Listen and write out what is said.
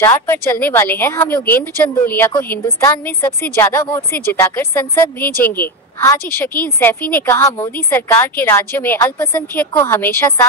पर चलने वाले हैं। हम योगेंद्र चंदोलिया को हिंदुस्तान में सबसे ज्यादा वोट से जिताकर संसद भेजेंगे। हाजी शकील सैफी ने कहा, मोदी सरकार के राज्य में अल्पसंख्यक को हमेशा साथ।